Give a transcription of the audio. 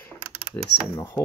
This in the hole.